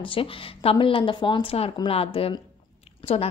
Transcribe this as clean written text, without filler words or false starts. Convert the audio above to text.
இருந்துச்சு. தமிழில் அந்த ஃபாண்ட்ஸ்லாம் இருக்கும்ல அது. ஸோ.